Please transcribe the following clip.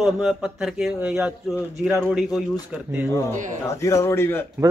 हम पत्थर के या जीरा रोड़ी को यूज करते हैं। हाँ, जीरा रोड़ी।